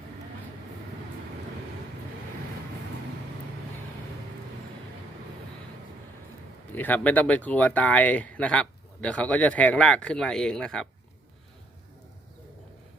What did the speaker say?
นี่ครับไม่ต้องไปกลัวตายนะครับ เดี๋ยวเขาก็จะแทงรากขึ้นมาเองนะครับ